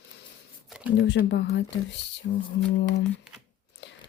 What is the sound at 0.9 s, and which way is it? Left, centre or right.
Speech, left.